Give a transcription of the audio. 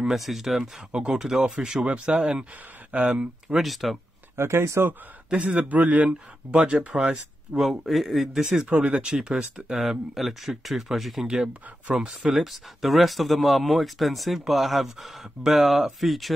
Message them or go to the official website and register. Okay, so this is a brilliant budget price. Well, this is probably the cheapest electric toothbrush you can get from Philips. The rest of them are more expensive, but have better features.